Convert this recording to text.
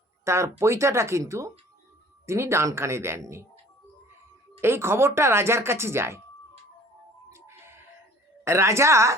তার পৈতাটা কিন্তু তিনি ডান কানে দেননি। এই খবরটা রাজার কাছে যায়। রাজা